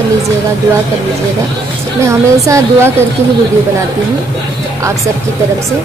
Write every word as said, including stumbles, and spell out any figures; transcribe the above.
लीजिएगा, दुआ कर लीजिएगा। मैं हमेशा दुआ करके ही वीडियो बनाती हूँ आप सबकी तरफ से।